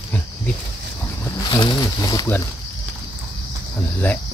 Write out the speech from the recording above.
ดิ เออ มันบ่เปื้อน นั่นแหละ